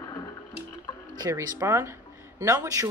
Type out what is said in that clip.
Okay, respawn. Now what you